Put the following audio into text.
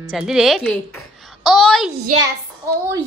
जल्दी देख। Cake. Oh yes, oh.